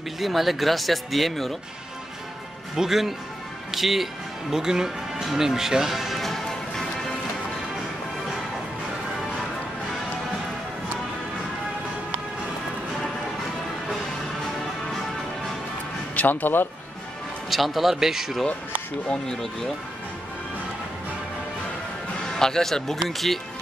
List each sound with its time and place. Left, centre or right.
0.2 s speech: centre
2.7 s speech: centre
5.2 s music: centre
16.2 s speech: left
17.5 s speech: centre
22.4 s a man's voice: centre